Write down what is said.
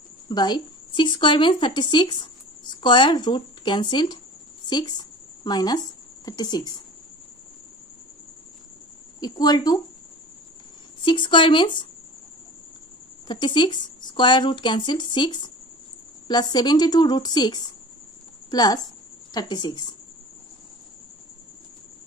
By 6 square means 36, square root cancelled, 6 minus 36 equal to 6 square means 36, square root cancelled, 6 plus 72 root 6 plus 36.